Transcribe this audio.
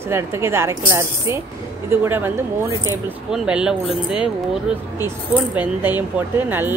இடத்துக்கு இது 1/2 கிலோ அரிசி. இது கூட வந்து 3 டேபிள் ஸ்பூன் வெள்ளை உளுந்து, 1 டீஸ்பூன் வெந்தயம் போட்டு நல்லா.